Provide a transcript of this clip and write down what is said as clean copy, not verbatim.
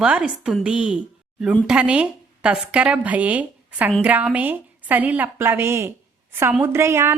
నివారిస్తుంది. లుంఠనే తస్కర భయే సంగ్రామే సలిలప్లవే సముద్రయాన.